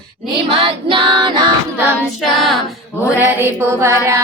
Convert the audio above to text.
నిమగ్నానాం దంష్ట్ర మురరిపువర.